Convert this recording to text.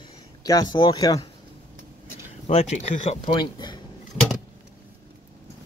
Gas locker, electric hookup point.